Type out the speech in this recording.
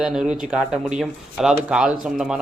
நிரூபித்து காட்ட முடியும். அதாவது கால் சம்பந்தமான.